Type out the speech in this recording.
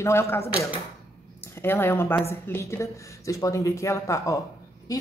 Não é o caso dela. Ela é uma base líquida, vocês podem ver que ela tá, ó,